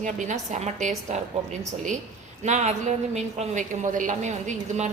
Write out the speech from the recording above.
அப்படின்னா செம்ம டேஸ்ட்டாக இருக்கும் அப்படின்னு சொல்லி நான் அதில் வந்து மீன் குழம்பு வைக்கும் போது எல்லாமே வந்து இது மாதிரி.